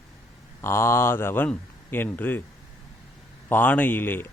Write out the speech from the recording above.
ஆதவன் என்று பானையிலே.